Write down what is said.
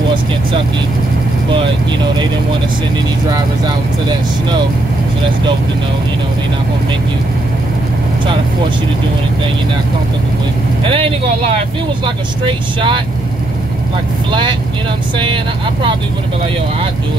Towards Kentucky, but you know, they didn't want to send any drivers out into that snow, so that's dope to know. You know, they're not gonna make you try to force you to do anything you're not comfortable with. And I ain't even gonna lie, if it was like a straight shot, like flat, you know what I'm saying, I probably would have been like, yo, I'd do